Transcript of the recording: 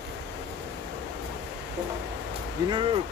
비늘.